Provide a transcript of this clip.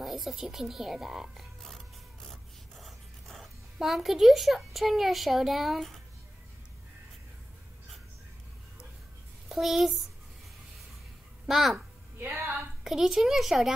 Noise if you can hear that. Mom, could you turn your show down? Please? Mom. Yeah. Could you turn your show down?